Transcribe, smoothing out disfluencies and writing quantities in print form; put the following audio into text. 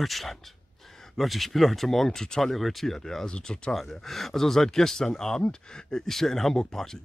Deutschland. Leute, ich bin heute Morgen total irritiert, ja, also total. Ja. Also seit gestern Abend ist ja in Hamburg Party.